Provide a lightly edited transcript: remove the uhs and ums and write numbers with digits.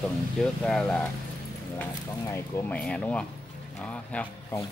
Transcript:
Tuần trước là có ngày của mẹ đúng không? Đó, thấy không? Con.